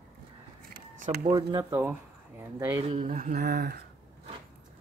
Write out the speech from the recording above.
Sa board na to, ayan, dahil na